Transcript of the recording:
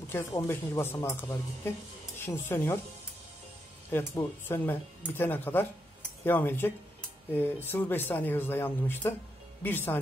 Bu kez 15. Basamağa kadar gitti. Şimdi sönüyor. Evet, bu sönme bitene kadar devam edecek. 0,5 saniye hızla yanmıştı. 1 saniye.